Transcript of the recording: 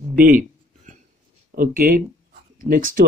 B. Okay, next.